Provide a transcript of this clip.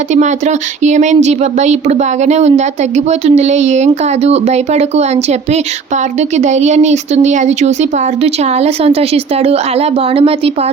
మాత్రం ఏమైంది జీబబ్బాయి, ఇప్పుడు బాగానే ఉందా, తగ్గిపోతుందిలే, ఏం కాదు, భయపడకు అని చెప్పి పార్థుకి ధైర్యాన్ని ఇస్తుంది. అది చూసి పార్థు చాలా సంతోషిస్తాడు. అలా భానుమతి.